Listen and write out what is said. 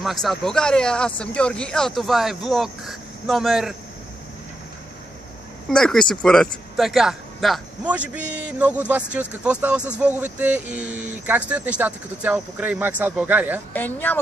Max Out България, аз съм Георги, а това е влог номер... Някой си поред. Така, да. Може би много от вас се чудят какво става с влоговете и как стоят нещата като цяло покрай Max Out България. Е, няма.